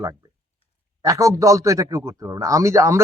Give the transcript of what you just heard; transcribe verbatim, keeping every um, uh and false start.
লাগবে। একক দল তো এটা কেউ করতে পারবে না। আমি আমরা।